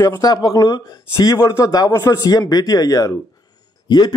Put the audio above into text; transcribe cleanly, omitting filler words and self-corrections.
వ్యవస్థాపకులు, సీఈఓలతో దావోస్లో సీఎం భేటీ అయ్యారు. ఏపీ.